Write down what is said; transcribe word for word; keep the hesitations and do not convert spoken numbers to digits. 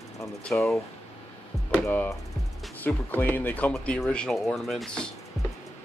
On the toe. But uh, super clean. They come with the original ornaments.